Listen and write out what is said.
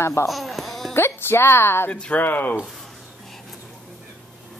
Ball. Good job. Good throw.